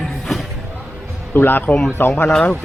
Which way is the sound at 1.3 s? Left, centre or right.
Left.